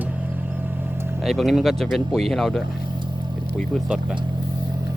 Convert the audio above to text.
ไอ้พวกนี้มันก็จะเป็นปุ๋ยให้เราด้วย เป็นปุ๋ยพืชสดไป